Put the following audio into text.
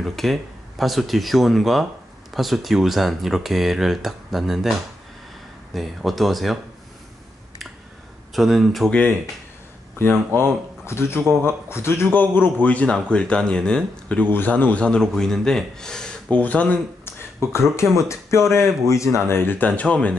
이렇게 파소티 슈온과 파소티 우산 이렇게를 딱 놨는데, 네, 어떠세요? 저는 저게 그냥 구두주걱으로 보이진 않고 일단 얘는, 그리고 우산은 우산으로 보이는데, 뭐 우산은 뭐 그렇게 뭐 특별해 보이진 않아요. 일단 처음에는.